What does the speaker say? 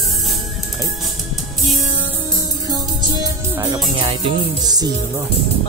Đấy. Đấy, các bác nghe tiếng xì đúng không?